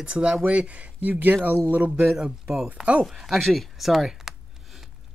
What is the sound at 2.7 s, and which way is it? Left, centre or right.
Speech, right.